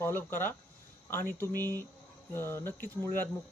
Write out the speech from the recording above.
Follow up करा आणि तुम्ही नक्कीच मूळव्याध मुक्त.